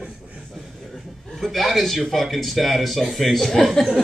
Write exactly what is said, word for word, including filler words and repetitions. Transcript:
Put that as your fucking status on Facebook.